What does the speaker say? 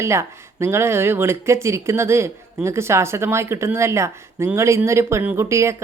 നിങ്ങൾ ഒരു വെളുക്കെ ചിരിക്കുന്നത് നിങ്ങൾക്ക് ശാശ്വതമായി കിട്ടുന്നതല്ല. നിങ്ങൾ ഇന്നൊരു പെൺകുട്ടിയെ.